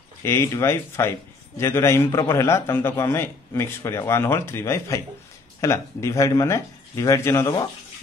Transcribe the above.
8/5। ଯେହେତୁ ଏଇଟା ଇମ୍ପ୍ରପର ହେଲା, ତେଣୁ ତାକୁ ଆମେ ମିକ୍ସ କରିବା, 1 whole 3/5 ହେଲା। ଡିଭାଇଡ୍ ମାନେ ଡିଭାଇଡ୍ ଚିହ୍ନ ଦେବ।